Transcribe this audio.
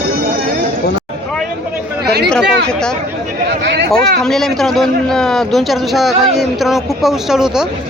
तर मित्रांनो, पाहू शकता, पाऊस थांबलेला आहे मित्रांनो. 2-4 दिवसाखाली मित्रांनो खूप पाऊस चालू होतं.